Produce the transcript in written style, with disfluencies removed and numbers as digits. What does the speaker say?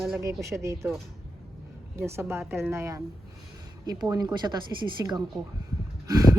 Lalagay ko siya dito. Diyan sa bottle na yan. Ipunin ko siya tapos isisigang ko.